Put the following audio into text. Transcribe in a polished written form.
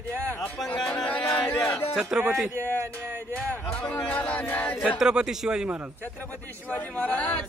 अपंगांना न्याय द्या. छत्रपती न्याय द्या. छत्रपती शिवाजी महाराज. छत्रपती शिवाजी महाराज.